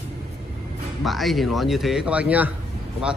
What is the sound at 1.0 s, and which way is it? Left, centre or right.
Speech, centre.